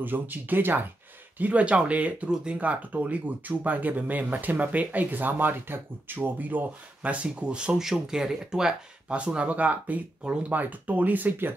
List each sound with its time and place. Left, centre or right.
0.0 s speech: right
1.4 s speech: right